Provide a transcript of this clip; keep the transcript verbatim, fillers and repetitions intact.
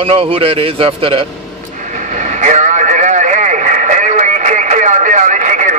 Know who that is after that. Yeah, roger that. Hey, anyway, you take care out there. I'll let you get